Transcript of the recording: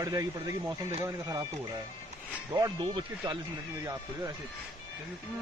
पड़ जाएगी, पड़ जाएगी। मौसम देखा मैंने कहा खराब तो हो रहा है। डॉट 2:40 में मेरी आँख खुली ऐसे।